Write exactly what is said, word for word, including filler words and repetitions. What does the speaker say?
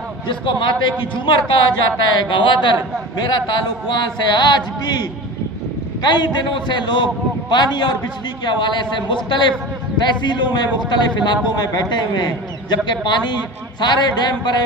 जिसको माते की झूमर कहा जाता है, ग्वादर, मेरा ताल्लुक वहाँ से। आज भी कई दिनों से लोग पानी और बिजली के हवाले से मुख्तलिफ तहसीलों में, मुख्तलिफ इलाकों में बैठे हुए हैं, जबकि पानी सारे डैम भरे।